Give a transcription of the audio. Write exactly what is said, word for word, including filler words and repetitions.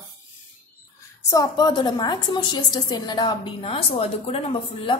So அப்போ அதோட maximum shear stress என்னடா அப்படின்னா, ஸோ அது கூட நம்ம ஃபுல்லாக.